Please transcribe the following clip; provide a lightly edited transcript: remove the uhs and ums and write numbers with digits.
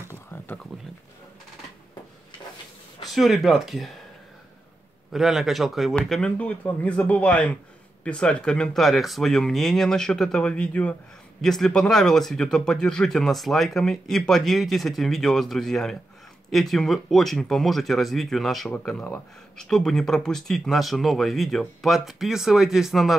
Неплохая так выглядит. Все, ребятки. Реально качалка его рекомендует вам. Не забываем писать в комментариях свое мнение насчет этого видео. Если понравилось видео, то поддержите нас лайками и поделитесь этим видео с друзьями. Этим вы очень поможете развитию нашего канала. Чтобы не пропустить наше новое видео, подписывайтесь на наш